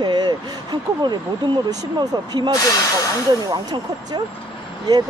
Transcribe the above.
한꺼번에 모둠으로 심어서 비 맞으니까 완전히 왕창 컸죠? 얘도.